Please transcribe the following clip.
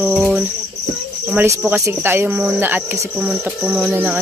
So, umalis po kasi tayo muna at kasi pumunta po muna ng